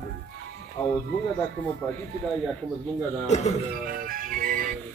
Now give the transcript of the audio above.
او زمونږ دا کومه پارټي چې ده یا کومه زمونږ دا.